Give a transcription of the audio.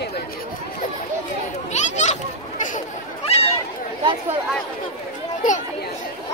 That's what I.